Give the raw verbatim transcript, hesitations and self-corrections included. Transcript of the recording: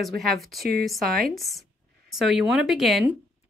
We have two sides. So you wanna begin